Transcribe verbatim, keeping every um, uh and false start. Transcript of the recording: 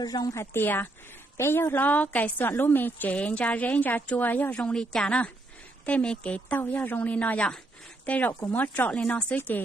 Rong hạt tia bé giờ lo cái soạn lúc mẹ chế ra rén ra chua giờ rong đi chả nè tê mẹ kế tàu giờ rong đi nó vậy tê rậu của mất trọ lên nó xứ chế.